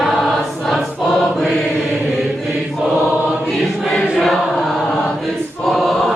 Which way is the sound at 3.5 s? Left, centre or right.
Centre.